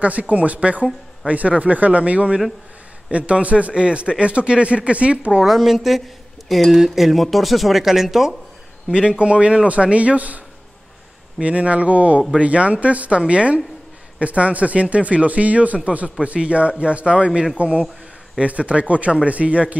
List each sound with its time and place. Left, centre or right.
0.0 s speech: right
5.4 s speech: centre
8.9 s speech: right